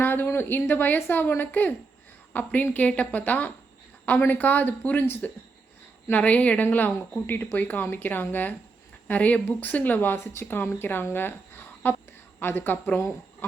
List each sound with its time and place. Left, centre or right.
0.0 s speech: left